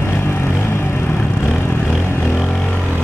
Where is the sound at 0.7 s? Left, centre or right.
Left.